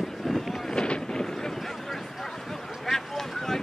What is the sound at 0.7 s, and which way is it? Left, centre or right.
Wind noise, left.